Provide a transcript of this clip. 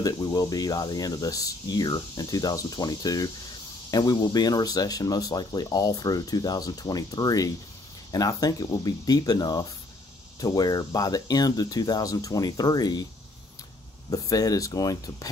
That we will be by the end of this year in 2022, and we will be in a recession most likely all through 2023. And I think it will be deep enough to where by the end of 2023, the Fed is going to